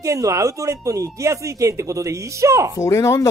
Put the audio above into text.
県のアウトレットに行きやすい県ってことでいいっしょ。それなんだ。